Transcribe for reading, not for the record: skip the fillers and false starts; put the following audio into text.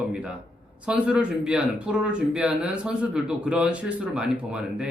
겁니다. 선수를 준비하는, 프로를 준비하는 선수들도 그런 실수를 많이 범하는데.